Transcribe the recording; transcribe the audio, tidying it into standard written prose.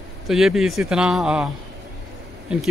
तो ये भी इसी तरह इनकी।